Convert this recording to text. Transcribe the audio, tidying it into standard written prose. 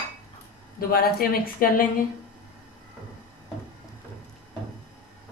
दोबारा से मिक्स कर लेंगे।